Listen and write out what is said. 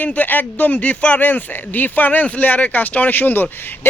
কিন্তু একদম ডিফারেন্স লেয়ারের কাজটা অনেক সুন্দর।